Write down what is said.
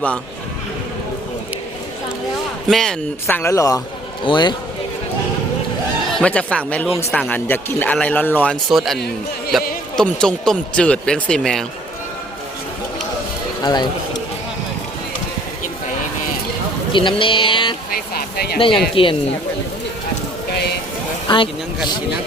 บ่ แม่สั่งแล้วเหรอ โอ้ย มันจะฝากแม่ล่วงสั่งอันอยากกินอะไรร้อนๆซดอันแบบต้มจงต้มจืดเป็นสิแมง อะไร กินใส่แม่ กินน้ำแน่ ใส่สาดใส่อย่าง ได้ยังกิน ไก่ ไอ้ กินยังกันกินยัง